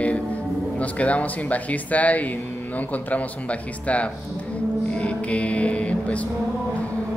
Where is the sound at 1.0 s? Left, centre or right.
Left.